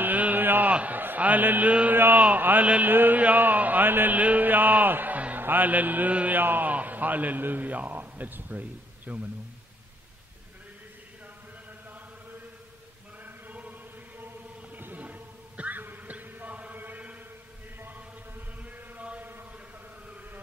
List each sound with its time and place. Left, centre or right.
0.0 s a sound: right
0.7 s a man's voice: right
2.0 s a man's voice: right
2.9 s a sound: right
5.4 s a man's voice: right
13.2 s chant: right
18.6 s chant: right